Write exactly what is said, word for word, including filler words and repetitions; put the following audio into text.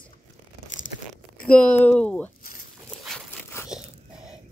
Go.